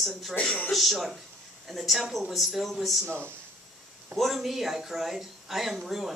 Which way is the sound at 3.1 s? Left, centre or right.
Right.